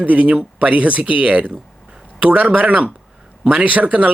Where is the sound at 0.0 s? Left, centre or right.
Right.